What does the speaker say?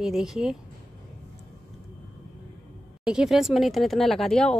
ये देखिए फ्रेंड्स, मैंने इतना इतना लगा दिया।